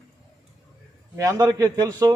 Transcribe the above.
మీ అందరికీ తెలుసు.